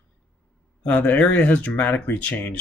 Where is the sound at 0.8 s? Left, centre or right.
Left.